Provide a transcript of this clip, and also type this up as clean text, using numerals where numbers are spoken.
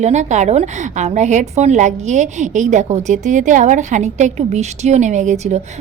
না, কারণ আমরা হেডফোন লাগিয়ে এই দেখো যেতে যেতে আবার খানিকটা একটু বৃষ্টিও নেমে গেছিলো।